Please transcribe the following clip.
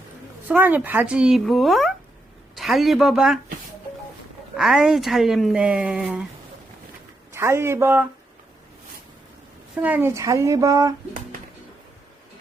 승환이 바지 입어? 잘 입어봐. 아이, 잘 입네. 잘 입어. 승환이 잘 입어.